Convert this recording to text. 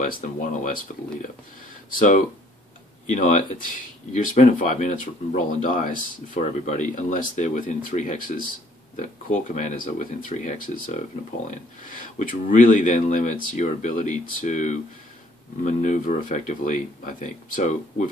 Less than 1 or less for the leader. So, you know, you're spending 5 minutes rolling dice for everybody unless they're within 3 hexes, the corps commanders are within 3 hexes of Napoleon, which really then limits your ability to maneuver effectively, I think. So we've